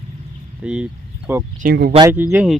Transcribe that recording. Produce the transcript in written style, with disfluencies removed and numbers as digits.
તો એ થોડોક ઝીંગું પાકી ગઈ.